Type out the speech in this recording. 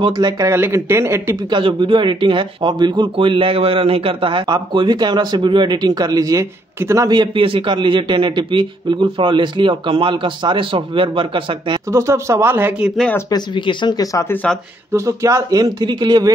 बहुत लैग करेगा, लेकिन 1080p का जो वीडियो एडिटिंग है और बिल्कुल कोई लैग वगैरह नहीं करता है। आप कोई भी कैमरा से वीडियो एडिटिंग कर लीजिए, कितना भी FPS कर लीजिए, 1080p बिल्कुल फ्लॉलेसली और कमाल का सारे सॉफ्टवेयर वर्क कर सकते हैं। तो दोस्तों अब सवाल है कि इतने स्पेसिफिकेशन के साथ ही साथ दोस्तों क्या M3 के लिए वेट